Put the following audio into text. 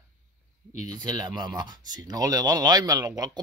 Y dice la mamá, si no le dan like, me lo voy a